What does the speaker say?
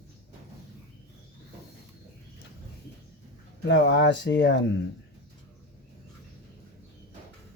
เหล้าอาเซียน